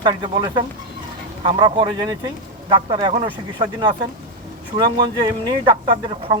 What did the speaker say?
বিস্তারিত বলেছেন। আমরা পরে জেনেছি ডাক্তার এখনও চিকিৎসাধীন আছেন। সুনামগঞ্জে এমনিই ডাক্তারদের।